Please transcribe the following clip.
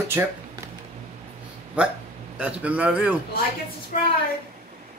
Chip. But that's been my review. Like and subscribe.